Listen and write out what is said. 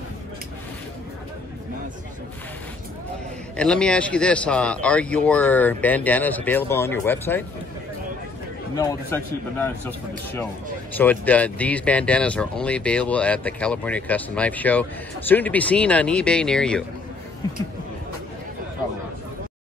And let me ask you this, are your bandanas available on your website? No, this actually bandana is just for the show. So these bandanas are only available at the California Custom Knife Show, soon to be seen on eBay near you. Probably.